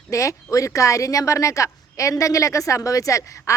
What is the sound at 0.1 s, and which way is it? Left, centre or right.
Speech, left.